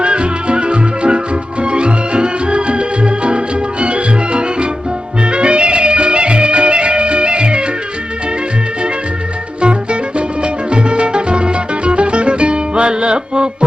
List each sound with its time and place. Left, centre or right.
0.0 s music: right
9.6 s music: right